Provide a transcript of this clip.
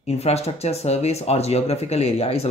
infrastructure, service, or geographical area is